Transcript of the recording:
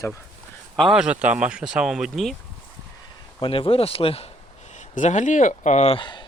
Аж отам, аж на самому дні вони виросли. Взагалі,